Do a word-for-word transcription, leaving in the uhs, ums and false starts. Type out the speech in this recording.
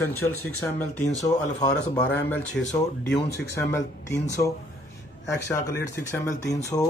Essential six M L तीन सौ, अल्फारस बारह एम एल छः सौ, dune six M L तीन सौ, x chocolate six M L तीन सौ।